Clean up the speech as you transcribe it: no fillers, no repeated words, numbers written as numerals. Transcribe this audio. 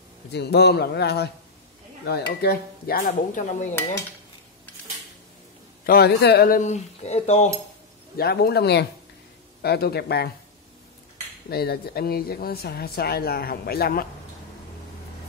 Chỉ bơm là nó ra thôi. Rồi ok, giá là 450 ngàn nhé. Rồi tiếp theo em lên cái Eto giá 400 ngàn. Eto kẹp bàn. Đây là em nghĩ chắc nó size là hỏng 75 á.